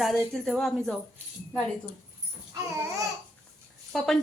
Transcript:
दादा येतील तेव्हा आम्ही जाऊ गाडीतून. पप्पां.